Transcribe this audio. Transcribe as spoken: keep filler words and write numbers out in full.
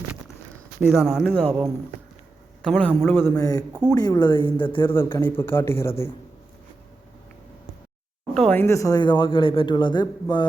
மீதான அனுதாபம் தமிழகம் முழுவதுமே கூடியுள்ளதை இந்த தேர்தல் கணிப்பு காட்டுகிறது. நோட்டோ ஐந்து சதவீத வாக்குகளை பெற்றுள்ளது.